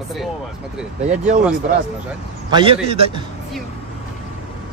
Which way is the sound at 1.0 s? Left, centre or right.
Centre.